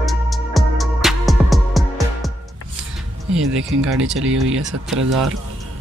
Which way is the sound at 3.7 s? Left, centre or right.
Right.